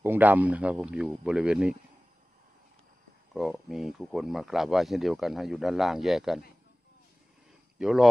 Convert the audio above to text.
องค์ดำนะครับผมอยู่บริเวณนี้ ก็มีผู้คนมากราบไหว้เช่นเดียวกันฮะอยู่ด้านล่างแยกกัน เดี๋ยวรอ